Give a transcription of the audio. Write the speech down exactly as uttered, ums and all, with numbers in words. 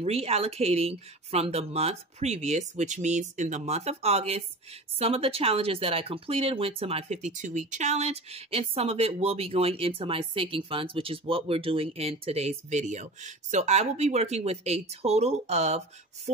Reallocating from the month previous, which means in the month of August, some of the challenges that I completed went to my fifty-two week challenge, and some of it will be going into my sinking funds, which is what we're doing in today's video. So I will be working with a total of four.